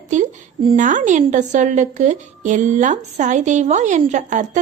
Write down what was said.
நான் என்ற சொல்லுக்கு எல்லாம் சாய்தேவா என்ற அர்த்தம்.